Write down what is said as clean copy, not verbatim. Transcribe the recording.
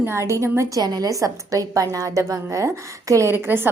முன்னாடி நம்ம சேனலை சப்ஸ்கிரைப் பண்ணாதவங்க கீழே இருக்கிற